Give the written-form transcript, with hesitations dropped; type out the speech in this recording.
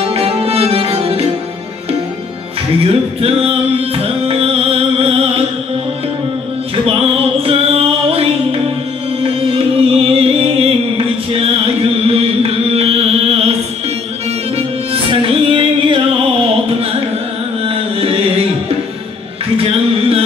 Kuyuptim ki bozoring kecha kunduz sening yoding.